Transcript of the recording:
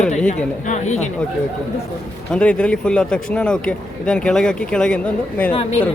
ಹೀಗೇನೆ? ಹೀಗೇನೆ. Okay okay ಅಂದರೆ ಇದರಲ್ಲಿ ಫುಲ್ ಆದ ತಕ್ಷಣ ನಾವು ಇದನ್ನು ಕೆಳಗೆ ಹಾಕಿ ಕೆಳಗಿಂದ ಒಂದು ಮೇಲೆ. ಮೇಲೆ.